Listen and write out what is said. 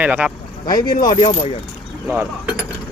เหรอครับ ไปวินล้อเดียวบ่อยู่ รอด